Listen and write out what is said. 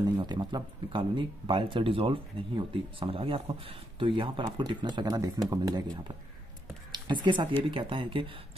नहीं होते, मतलब कॉलोनी बाइल से डिजोल्व नहीं होती। समझ आ गया आपको? तो यहाँ पर आपको डिफरेंस वगैरह देखने को मिल जाएगा यहाँ पर। इसके साथ ये भी कहता है कि।